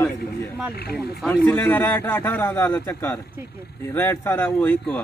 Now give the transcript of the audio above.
مالک دا۔ ہݨ سلیں the rate 18,000 دا چکر۔ ٹھیک ہے۔ ریٹ سارا او ہکو۔